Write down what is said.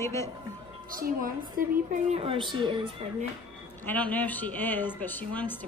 Leave it. She wants to be pregnant or she is pregnant? I don't know if she is, but she wants to.